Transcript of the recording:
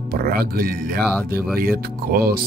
Проглядывает косо.